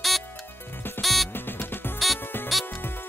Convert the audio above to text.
(no speech)